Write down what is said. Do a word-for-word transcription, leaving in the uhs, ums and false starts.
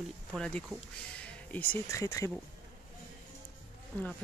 Pour la déco. Et c'est très très beau. On a